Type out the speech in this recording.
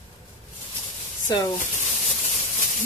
So.